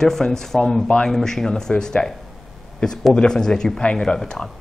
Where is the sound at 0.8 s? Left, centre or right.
Centre.